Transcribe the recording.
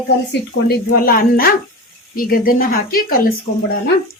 ಕಲಸಿಟ್ಕೊಂಡಿದ್ವಲ್ಲ ಅನ್ನ, ಈಗ ಅದನ್ನ ಹಾಕಿ ಕಲಸ್ಕೊಂಬಿಡೋಣ.